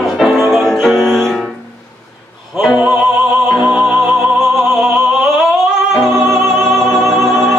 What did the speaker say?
하나간지.